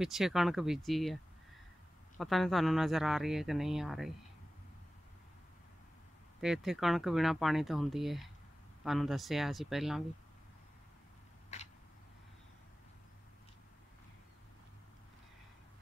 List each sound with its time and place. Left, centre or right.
0.0 s speech: centre
2.1 s speech: centre
6.4 s speech: centre
11.5 s a sound: centre